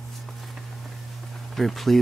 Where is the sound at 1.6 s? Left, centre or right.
Centre.